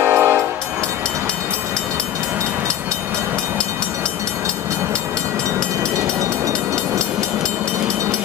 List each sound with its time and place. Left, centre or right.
0.0 s train: right